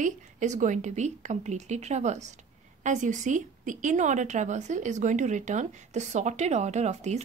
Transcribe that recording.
Is going to be completely traversed. As you see, the in-order traversal is going to return the sorted order of these.